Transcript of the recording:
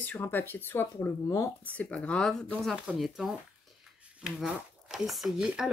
Sur un papier de soie pour le moment, c'est pas grave. Dans un premier temps, on va essayer.